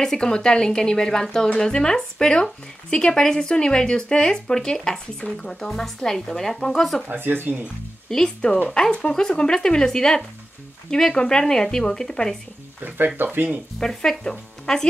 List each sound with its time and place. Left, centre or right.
0.0 s speech: centre
7.1 s speech: right
8.1 s speech: centre
12.8 s speech: right
13.7 s speech: centre